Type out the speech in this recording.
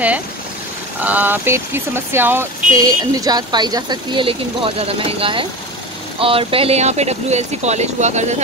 है। पेट की समस्याओं से निजात पाई जा सकती है, लेकिन बहुत ज़्यादा महंगा है। और पहले यहाँ पे WLC college हुआ करता था।